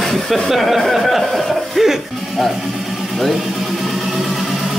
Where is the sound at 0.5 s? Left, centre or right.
Centre.